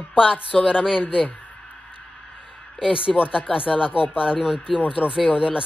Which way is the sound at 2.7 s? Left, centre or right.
Right.